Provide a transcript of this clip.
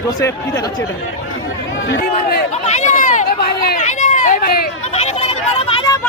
Joseph কি দেখাচ্ছে এটা?